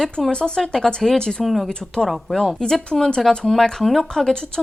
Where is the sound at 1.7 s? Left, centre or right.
Left.